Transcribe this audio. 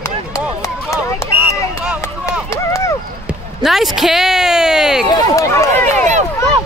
Nice kick!